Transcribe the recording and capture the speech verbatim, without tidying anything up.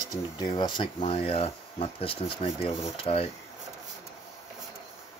To do. I think my uh, my pistons may be a little tight.